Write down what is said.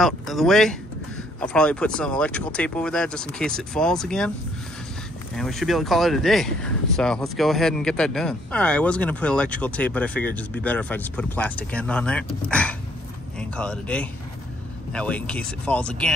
Out of the way. I'll probably put some electrical tape over that just in case it falls again. And we should be able to call it a day. So let's go ahead and get that done. All right, I was gonna put electrical tape, but I figured it'd just be better if I just put a plastic end on there and call it a day. That way, in case it falls again.